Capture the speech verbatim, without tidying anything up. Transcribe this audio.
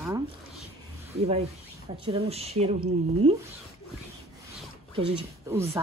E vai tá tirando o cheiro ruim. Porque a gente usar.